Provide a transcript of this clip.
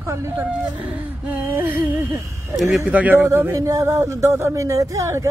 खाली कर दिया। इनके पिता क्या करते थे? 2-2 महीने 2-2 महीने थे आन के।